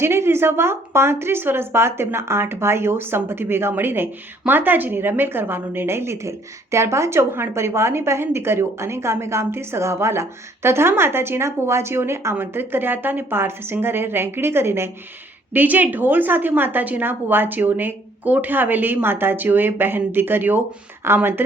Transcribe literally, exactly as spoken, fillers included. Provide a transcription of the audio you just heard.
જેને રીઝવવા પાંત્રીસ વર્ષ બાદ તેમના આઠ ભાઈઓ સંપત્તિ ભેગા મળીને માતાજીની રમેલ કરવાનો નિર્ણય લીધેલ. ત્યારબાદ ચૌહાણ પરિવારની બહેન દીકરીઓ અને ગામે ગામથી સગાવાલા તથા માતાજીના ભુવાજીઓને આમંત્રિત કર્યા હતા અને પાર્થ સિંગરે રેંકડી કરીને ડીજે ઢોલ સાથે માતાજીના ભુવાજીઓને કોઠે આવેલી માતાજીઓએ બહેન દીકરીઓ આમંત્રિત.